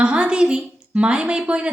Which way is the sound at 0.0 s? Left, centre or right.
Centre.